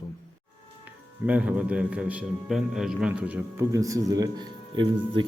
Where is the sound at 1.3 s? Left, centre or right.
Centre.